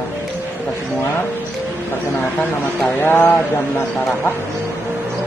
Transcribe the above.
Kita semua. Perkenalkan, nama saya Jamnas Harahap.